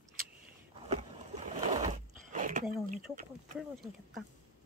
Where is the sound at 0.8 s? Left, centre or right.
Centre.